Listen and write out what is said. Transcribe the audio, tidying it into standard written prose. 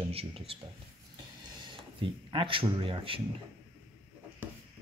Energy would expect. The actual reaction.